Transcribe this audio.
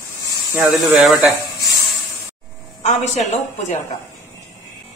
ഇനി അതിൽ വേവട്ടെ. ആവശ്യമുള്ള ഉപ്പ് ചേർക്കാം.